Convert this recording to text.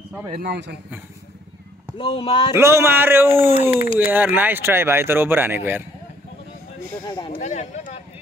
सब हेर्न आउँछन्। लौ मार्यो। लौ मार्यो यार, नाइस ट्राई भाइ, तर ओभर हानेको यार।